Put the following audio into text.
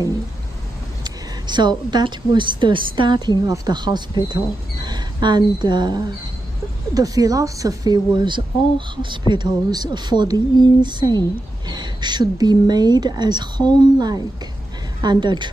So that was the starting of the hospital. And the philosophy was all hospitals for the insane should be made as home-like and